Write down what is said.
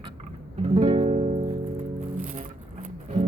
(no speech)